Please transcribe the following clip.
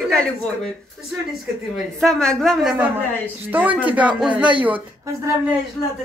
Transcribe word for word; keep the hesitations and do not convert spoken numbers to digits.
Любовь. Сонечка ты моя. Самое главное, мама, что он тебя узнает. Поздравляешь, Лада.